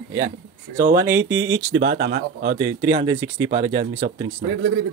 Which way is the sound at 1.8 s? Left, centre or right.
Right.